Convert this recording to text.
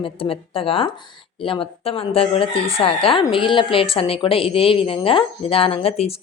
మెత్త మెత్తగా. ఇలా మొత్తం అంతా కూడా తీసాక మిగిలిన ప్లేట్స్ అన్నీ కూడా ఇదే విధంగా నిదానంగా.